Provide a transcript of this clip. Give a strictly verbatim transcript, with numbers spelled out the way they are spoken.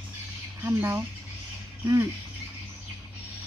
Thăm đâu. Ừ.